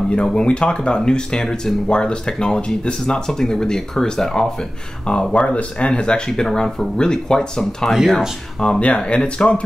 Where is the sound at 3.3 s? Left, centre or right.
Centre.